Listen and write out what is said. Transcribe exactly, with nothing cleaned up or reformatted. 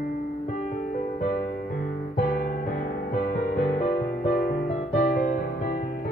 (no speech)